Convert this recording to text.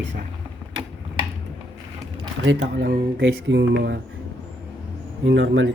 Isa. Pakita ko lang guys yung normal.